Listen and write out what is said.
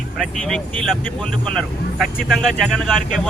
ప్రతి వ్యక్తి లబ్ధి పొందుకున్నారు. ఖచ్చితంగా జగన్ గారికి.